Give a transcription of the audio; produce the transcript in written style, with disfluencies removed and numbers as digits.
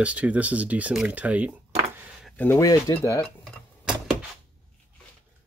This too, this is decently tight. And the way I did that